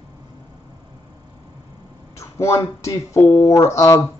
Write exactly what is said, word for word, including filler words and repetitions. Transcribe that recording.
twenty-four of